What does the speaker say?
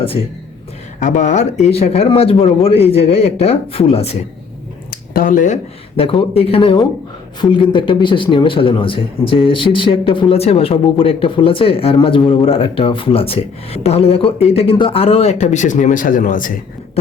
আছে, আবার এই শাখার মাঝ বরাবর এই জায়গায় একটা ফুল আছে। তাহলে দেখো এখানেও ফুল কিন্তু একটা বিশেষ নিয়মে সাজানো আছে, যে শীর্ষে একটা ফুল আছে বা সব উপরে একটা ফুল আছে আর মাঝ বরাবর আর একটা ফুল আছে। তাহলে দেখো এইটা কিন্তু আরো একটা বিশেষ নিয়মে সাজানো আছে।